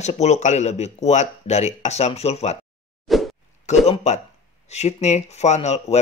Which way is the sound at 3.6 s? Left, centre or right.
Left.